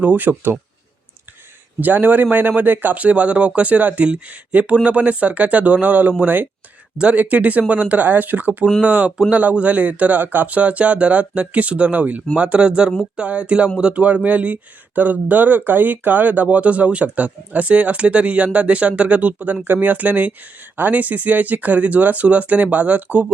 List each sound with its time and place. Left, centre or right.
0.0 s a man's voice: right
1.8 s a man's voice: right